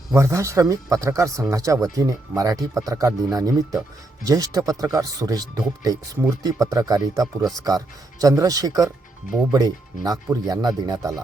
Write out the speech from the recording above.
वर्धा श्रमिक पत्रकार संघाच्या वतीने मराठी पत्रकार दिनानिमित्त ज्येष्ठ पत्रकार सुरेश धोपटे स्मृती पत्रकारिता पुरस्कार चंद्रशेखर बोबडे, नागपूर यांना देण्यात आला.